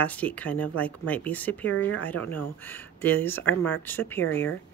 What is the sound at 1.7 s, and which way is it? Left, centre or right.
Speech, left.